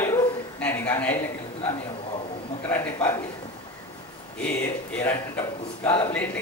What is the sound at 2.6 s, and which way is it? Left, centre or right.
Speech, centre.